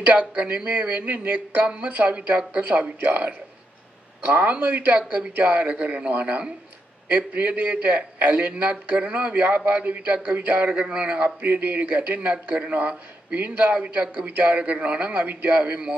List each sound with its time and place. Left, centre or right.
0.0 s a man's voice: right